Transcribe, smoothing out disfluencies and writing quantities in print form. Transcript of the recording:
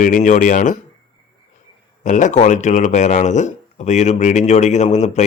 Breeding ജോഡിയാണ്. നല്ല quality ഉള്ളൊരു പെയറാണിത്. അപ്പോൾ ഈ ഒരു ബ്രീഡിംഗ് ജോഡിക്ക് നമുക്കിന്ന്